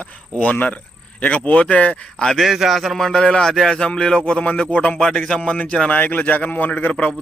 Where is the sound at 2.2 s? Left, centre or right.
Centre.